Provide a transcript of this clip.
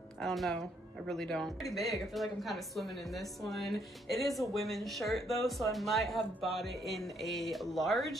I don't know. I really don't. Pretty big. I feel like I'm kind of swimming in this one. It is a women's shirt though, so I might have bought it in a large.